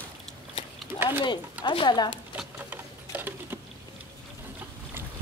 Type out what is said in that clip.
Amen. An nana.